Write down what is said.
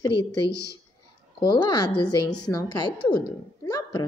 Fritas. Coladas, hein? Senão cai tudo. Na próxima.